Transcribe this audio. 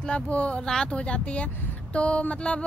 मतलब रात हो जाती है। तो मतलब।